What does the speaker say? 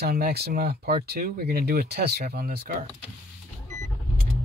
Maxima Part 2. We're going to do a test drive on this car.